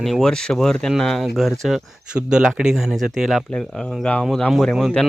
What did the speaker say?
आणि वर्षभर त्यांना घरचं शुद्ध लाकडी घाण्याचं तेल आपल्या गावामधून आंबोऱ्यामधून त्यांना.